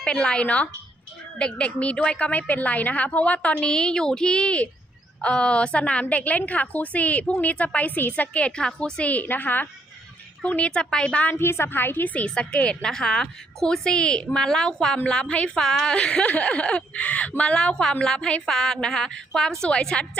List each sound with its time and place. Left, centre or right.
0.0 s a woman's voice: centre
2.5 s a woman's voice: left
9.2 s a woman's voice: left
10.5 s a woman's voice: left
11.3 s a woman's voice: left
12.2 s a woman's voice: left
16.0 s a woman's voice: left